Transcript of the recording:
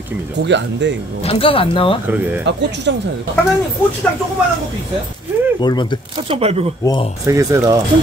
느낌이죠. 고기 안 돼 이거. 단가가 안 나와? 그러게. 아, 고추장 사야 돼. 사장님 고추장 조그마한 것도 있어요? 뭐 얼만데? 4,800원. 와, 세개 세다.